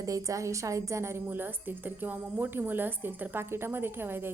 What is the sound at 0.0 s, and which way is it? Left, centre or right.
A woman's voice, right.